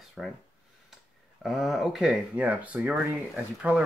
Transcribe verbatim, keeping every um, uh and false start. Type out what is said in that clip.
Right? Uh, okay, yeah, so you already, as you probably